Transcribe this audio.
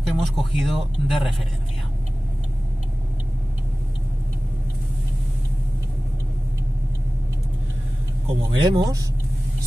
Que hemos cogido de referencia. Como veremos,